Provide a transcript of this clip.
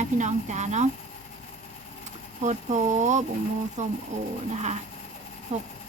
พี่น้องจ๋าเนาะ โพดโพบงโมส้มโอนะคะ6